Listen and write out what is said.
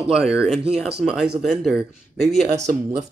Outlier, and he has some Eyes of Ender. Maybe he has some left.